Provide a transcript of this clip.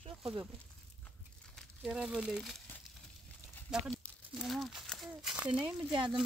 خب بابا. یه بولی. ماما. نمی‌دونم.